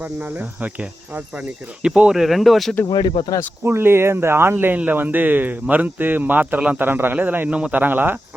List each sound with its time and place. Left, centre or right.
0.0 s cricket: right; by 2.7 s centre
2.8 s speech: left
3.6 s speech: right